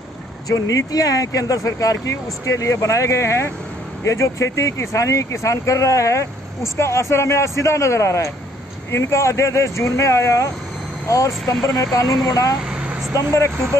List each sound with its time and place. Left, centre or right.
0.5 s speech: left
12.6 s vehicle: centre
13.1 s speech: left